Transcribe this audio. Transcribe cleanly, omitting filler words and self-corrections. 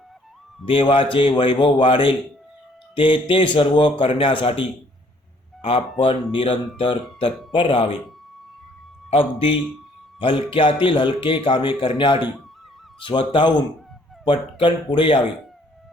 देवाचे वैभव वाढेल ते ते सर्व करण्यासाठी आपण निरंतर तत्पर राहावे. अगदी हलक्यातील हलके कामे करण्यासाठी स्वतःहून पटकन पुढे यावे.